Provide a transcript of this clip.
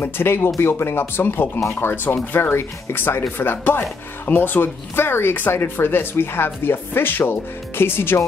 And today we'll be opening up some Pokemon cards, so I'm very excited for that. But I'm also very excited for this. We have the official Casey.